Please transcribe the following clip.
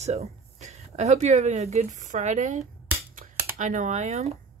So, I hope you're having a good Friday. I know I am.